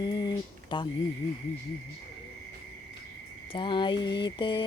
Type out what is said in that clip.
ต่ำ ใจเต็